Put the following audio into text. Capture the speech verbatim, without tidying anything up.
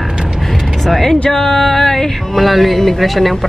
So enjoy. Melalui immigration yang.